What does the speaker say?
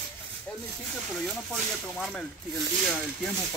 Es mi sitio, pero yo no podría tomarme el tiempo.